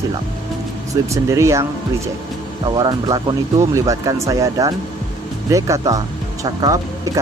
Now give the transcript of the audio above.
Silap. Shuib sendiri yang reject. Tawaran berlakon itu melibatkan saya dan dia kata cakap.